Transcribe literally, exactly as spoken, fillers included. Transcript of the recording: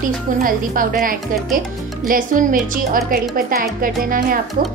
Teaspoon हल्दी powder add करके लहसुन, मिर्ची और कड़ी पत्ता ऐड कर देना है आपको।